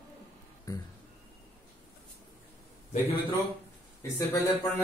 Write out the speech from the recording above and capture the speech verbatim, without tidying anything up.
देखिए मित्रों, इससे पहले अपन।